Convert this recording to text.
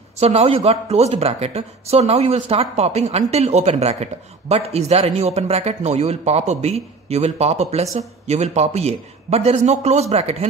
So now you got closed bracket. So now you will start popping until open bracket. But is there any open bracket? No, you will pop a B, you will pop a plus, you will pop a A. But there is no closed bracket.